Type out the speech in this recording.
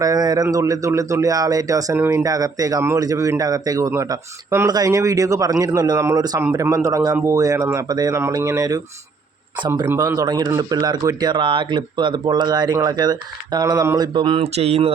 നേരം തുള്ളി തുള്ളി തുള്ളി ആളേറ്റ അവസാനം വീടിന്റെ അകത്തേക്ക് അമ്മ വിളിച്ചപ്പോൾ വീടിന്റെ അകത്തേക്ക് വന്നു കേട്ടോ. അപ്പോൾ നമ്മൾ കഴിഞ്ഞ വീഡിയോ ഒക്കെ പറഞ്ഞിരുന്നല്ലോ നമ്മളൊരു സംരംഭം തുടങ്ങാൻ പോവുകയാണെന്ന്. അപ്പോൾ അതേ നമ്മളിങ്ങനെ ഒരു സംരംഭം തുടങ്ങിയിട്ടുണ്ട്. പിള്ളേർക്ക് പറ്റിയ റാ ക്ലിപ്പ് അതുപോലുള്ള കാര്യങ്ങളൊക്കെ ആണ് നമ്മളിപ്പം ചെയ്യുന്നത്.